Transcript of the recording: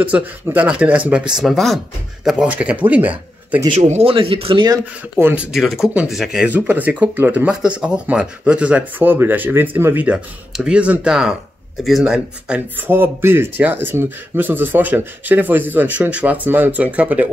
Und danach den ersten Burpee ist man warm. Da brauche ich gar keinen Pulli mehr. Dann gehe ich oben ohne hier trainieren und die Leute gucken und ich sage, hey, super, dass ihr guckt, Leute, macht das auch mal. Leute, seid Vorbilder, ich erwähne es immer wieder. Wir sind da. Wir sind ein Vorbild, ja, wir müssen uns das vorstellen. Stell dir vor, ihr seht so einen schönen schwarzen Mann mit so einem Körper, der